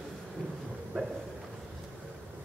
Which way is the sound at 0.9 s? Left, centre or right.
Right.